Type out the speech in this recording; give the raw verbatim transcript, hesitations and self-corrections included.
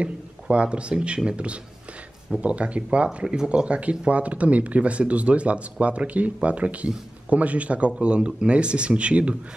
quatro centímetros. Vou colocar aqui quatro e vou colocar aqui quatro também, porque vai ser dos dois lados, quatro aqui, quatro aqui. Como a gente tá calculando nesse sentido,